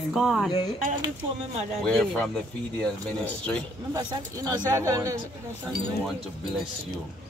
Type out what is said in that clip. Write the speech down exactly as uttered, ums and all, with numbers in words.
God. We're from the P D L ministry. Remember, you know, and we want, and we want to bless you.